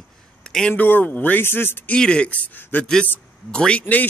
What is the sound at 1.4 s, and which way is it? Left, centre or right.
Speech, left.